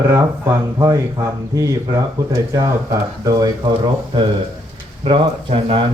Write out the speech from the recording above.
รับฟังถ้อยคำที่พระพุทธเจ้าตรัสโดยเคารพเถิด เพราะฉะนั้น